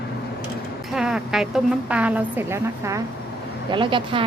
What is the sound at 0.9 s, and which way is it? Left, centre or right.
A woman's voice, centre.